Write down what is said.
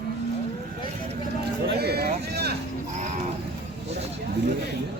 दिली.